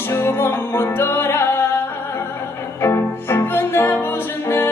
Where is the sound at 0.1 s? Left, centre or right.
Left.